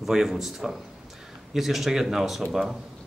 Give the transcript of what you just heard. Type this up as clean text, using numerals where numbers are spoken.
Województwa. Jest jeszcze jedna osoba.